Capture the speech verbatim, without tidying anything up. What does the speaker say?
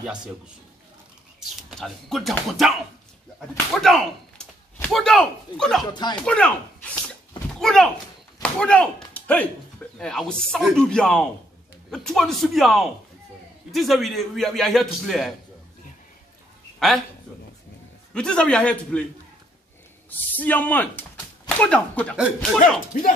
Ase agu so. Charlie, go down, go down. Go down. Go down. Go down. Go down. Go down. Go down. Hey, hey, I will sound you down. Two on the down. You think that we, we, are, we are here to play? Eh? Eh? You think that we are here to play? See a man. Go down, go down, hey, go hey, down.